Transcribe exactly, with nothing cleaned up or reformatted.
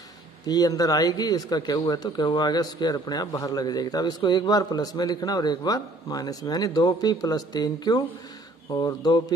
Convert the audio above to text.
P अंदर आएगी, इसका क्यू है तो क्यू आ गया, स्क्वायर अपने आप बाहर लग जाएगी। तो अब इसको एक बार प्लस में लिखना और एक बार माइनस में, यानी दो पी प्लस तीन क्यू और दो पी।